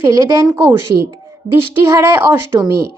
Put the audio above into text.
ফেলে দেন কৌশিক। দৃষ্টি হারায় অষ্টমী।